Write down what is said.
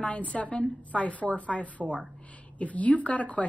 97-5454. If you've got a question,